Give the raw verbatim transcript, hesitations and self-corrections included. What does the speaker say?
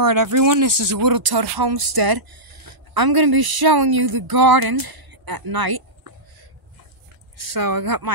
Alright everyone, this is Little Toad Homestead. I'm going to be showing you the garden at night. So I got my